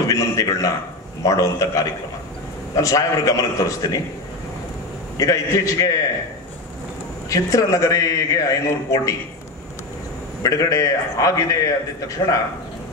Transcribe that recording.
ವಿನಂತಿಗಳನ್ನ ಮಾಡುವಂಥ ಕಾರ್ಯಕ್ರಮ ನಾನು ಸಾಹೇಬ್ರ ಗಮನಕ್ಕೆ ತರಿಸ್ತೀನಿ. ಈಗ ಇತ್ತೀಚೆಗೆ ಚಿತ್ರನಗರಿಗೆ 500 ಕೋಟಿ ಬಿಡುಗಡೆ ಆಗಿದೆ ಅಂದಿದ ತಕ್ಷಣ.